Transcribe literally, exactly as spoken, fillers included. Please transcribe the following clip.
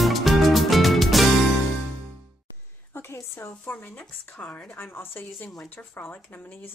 Okay, so for my next card, I'm also using Winter Frolic, and I'm gonna use